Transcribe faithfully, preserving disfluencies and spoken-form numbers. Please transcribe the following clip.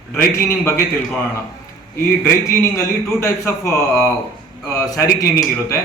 Dry cleaning ಬಗ್ಗೆ ತಿಳ್ಕೊಳ್ಳೋಣ. ಈ ಡ್ರೈ ಕ್ಲೀನಿಂಗ್ ಅಲ್ಲಿ two types of saree cleaning ಇರುತ್ತೆ.